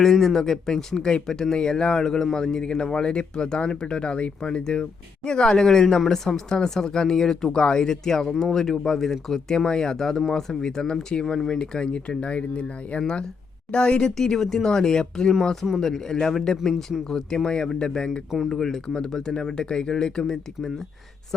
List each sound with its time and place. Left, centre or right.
0.0 s speech: centre
14.2 s speech: centre